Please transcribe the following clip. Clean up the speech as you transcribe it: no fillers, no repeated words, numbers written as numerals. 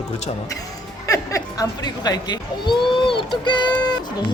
그렇지 않아? 안 뿌리고 갈게. 어머, 어떡해. 너무.